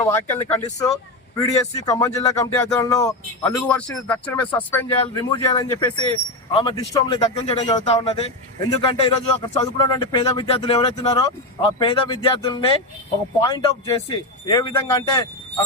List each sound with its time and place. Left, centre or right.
0.0 s a man's voice: centre
1.9 s a man's voice: centre